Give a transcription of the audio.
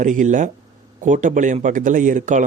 அருகில் கோட்டப்பாளையம் பக்கத்தில் எருக்காலம்.